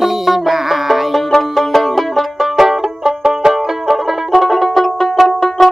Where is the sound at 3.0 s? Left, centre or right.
Centre.